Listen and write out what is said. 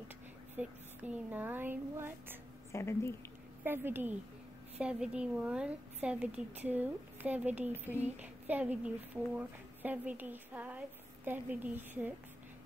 69, what? 70. 70, 71, 72, 73, 74, 75, 76.